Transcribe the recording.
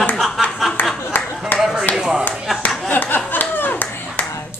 Whoever you are.